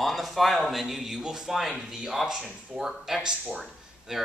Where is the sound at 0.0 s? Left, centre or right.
Centre.